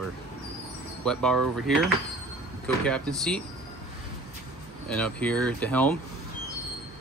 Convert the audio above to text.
Wet bar over here, co-captain seat, and up here at the helm.